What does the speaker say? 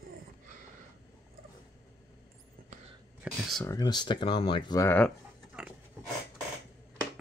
Okay, so we're going to stick it on like that.